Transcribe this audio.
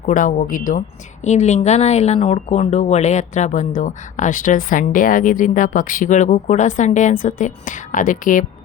ಕೂಡ ಹೋಗಿದ್ದು. ಈ ಲಿಂಗನ ಎಲ್ಲ ನೋಡಿಕೊಂಡು ಹೊಳೆ ಹತ್ರ ಬಂದು, ಅಷ್ಟರಲ್ಲಿ ಸಂಡೇ ಆಗಿದ್ದರಿಂದ ಪಕ್ಷಿಗಳಿಗೂ ಕೂಡ ಸಂಡೇ ಅನಿಸುತ್ತೆ. ಅದಕ್ಕೆ.